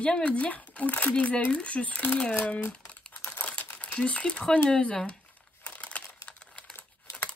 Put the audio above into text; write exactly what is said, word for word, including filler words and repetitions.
Viens me dire où tu les as eus, je suis, euh, je suis preneuse.